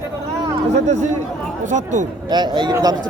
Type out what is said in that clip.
75। এই দাম হচ্ছে।